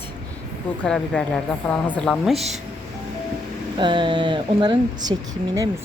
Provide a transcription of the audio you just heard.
Bu karabiberlerden falan hazırlanmış. Onların çekimine müsaade.